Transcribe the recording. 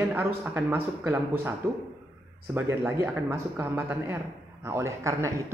Arus akan masuk ke lampu 1, sebagian lagi akan masuk ke hambatan R. Nah, oleh karena itu